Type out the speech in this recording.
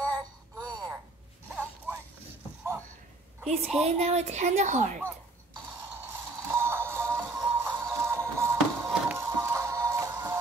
He's here now at Tenderheart.